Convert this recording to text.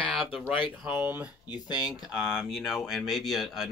Have the right home, you think, you know, and maybe a